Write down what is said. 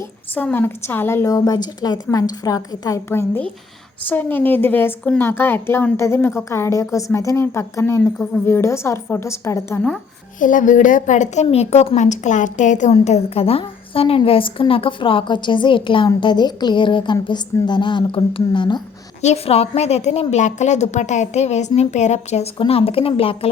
So మనకి చాలా లో బడ్జెట్లో అయితే మంచి ఫ్రాక్ అయితే అయిపోయింది. సో నేను ఇది వేసుకున్నాక ఎట్లా ఉంటుంది మీకు ఒక ఐడియా కోసం అయితే నేను పక్కన నేను videos are photos పెడతాను. ఇలా వీడియో పెడితే మీకు ఒక మంచి క్లారిటీ అయితే ఉంటుంది కదా. సో నేను వేసుకున్నాక ఫ్రాక్ వచ్చేసి ఇట్లా ఉంటుంది, క్లియర్గా కనిపిస్తుందని అనుకుంటున్నాను. ఈ ఫ్రాక్ మీద అయితే నేను బ్లాక్ కలర్ దుపట్టా అయితే వేసి నేను పేరప్ చేసుకున్నాను. అందుకే నేను బ్లాక్ కలర్.